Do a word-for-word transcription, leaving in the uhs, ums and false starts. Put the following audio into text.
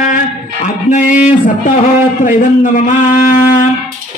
అగ్నయే సప్తహోత్ర ఇదం నమః.